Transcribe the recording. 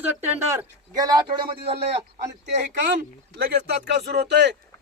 Tender गेल्या आठवड्यामध्ये झालंय आणि तेही काम लगेच तात्काळ सुरू होतंय.